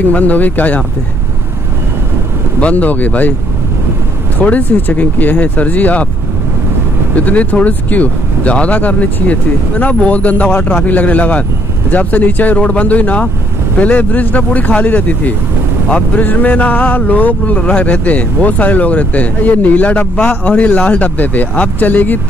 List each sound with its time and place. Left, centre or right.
0.0 s speech: left
2.6 s speech: left
4.5 s speech: left
7.2 s speech: left